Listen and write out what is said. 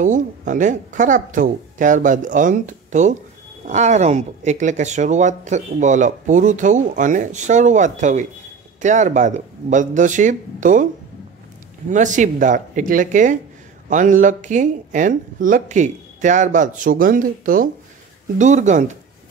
થવું અને ખરાબ થવું. ત્યારબાદ અંત તો આરંભ, એટલે કે શરૂઆત, બોલો, પૂરું થવું અને શરૂઆત થવી. ત્યારબાદ બદનસીબ તો નસીબદાર, એટલે કે unlucky and lucky. ત્યારબાદ સુગંધ તો દુર્ગંધ.